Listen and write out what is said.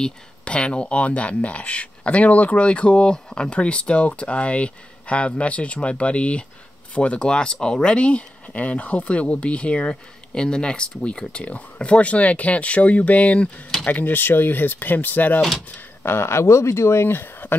panel on that mesh. I think it'll look really cool. I'm pretty stoked. I have messaged my buddy for the glass already, and hopefully it will be here in the next week or two. Unfortunately, I can't show you Bane. I can just show you his pimp setup. I will be doing an